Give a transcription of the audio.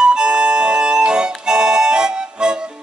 (no speech)